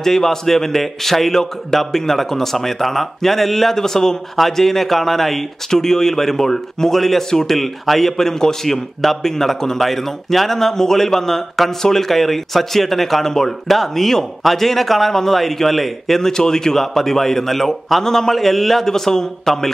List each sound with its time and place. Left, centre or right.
0.0 s speech: centre
7.2 s speech: centre
7.5 s speech: centre
9.0 s speech: centre
16.2 s speech: centre